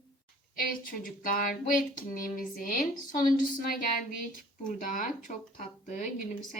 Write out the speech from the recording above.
Evet çocuklar, bu etkinliğimizin sonuncusuna geldik. Burada çok tatlı gülümseyen